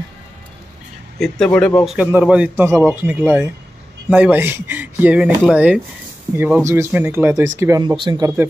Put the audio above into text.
इतने बड़े बॉक्स के अंदर बस इतना सा बॉक्स निकला है। नहीं भाई, ये भी निकला है, ये बॉक्स भी इसमें निकला है। तो इसकी भी अनबॉक्सिंग करते हैं।